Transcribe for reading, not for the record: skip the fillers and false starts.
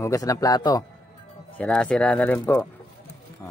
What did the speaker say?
Hugas ng plato. Sira-sira na rin po.